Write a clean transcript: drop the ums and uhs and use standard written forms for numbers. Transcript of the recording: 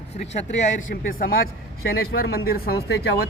श्री क्षत्रिय अहिर शिंपी समाज शनेश्वर मंदिर संस्थेच्या वतीने.